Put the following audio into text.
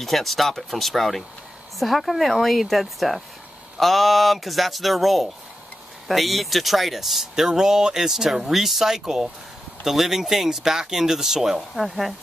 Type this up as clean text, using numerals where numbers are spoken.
You can't stop it from sprouting. So how come they only eat dead stuff? Because that's their role. They eat detritus. Their role is to recycle the living things back into the soil. Okay.